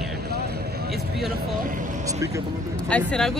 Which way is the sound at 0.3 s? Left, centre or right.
Right.